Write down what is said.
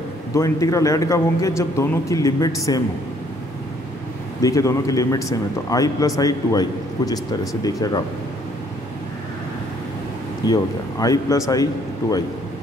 दो integral add कब होंगे? जब दोनों की लिमिट सेम हो। देखिए दोनों की लिमिट सेम है तो I plus I 2i, कुछ इस तरह से देखिएगा आप, ये हो गया I plus I 2i।